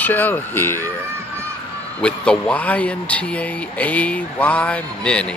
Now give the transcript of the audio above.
Shell here with the YNTA AY Mini.